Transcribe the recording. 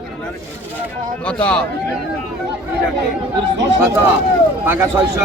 কত? কত? পাকা 600।